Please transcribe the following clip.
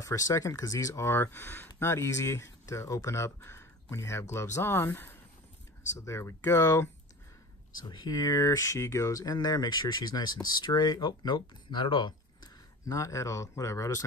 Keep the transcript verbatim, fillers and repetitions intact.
For a second, because these are not easy to open up when you have gloves on. So there we go. So here she goes in there. Make sure she's nice and straight. Oh, nope, not at all. Not at all. Whatever. I'll just